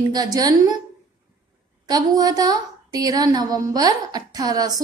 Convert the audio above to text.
इनका जन्म कब हुआ था? 13 नवंबर 1800।